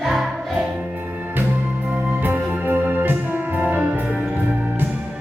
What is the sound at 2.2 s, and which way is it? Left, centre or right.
Music, right.